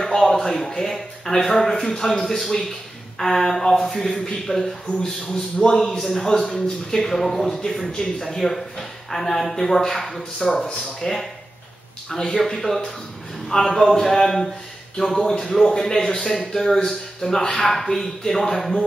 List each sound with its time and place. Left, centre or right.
0.0 s a man's voice: centre
4.5 s a man's voice: left; by 10.6 s centre
11.0 s a man's voice: centre
15.2 s a man's voice: centre
16.0 s a man's voice: left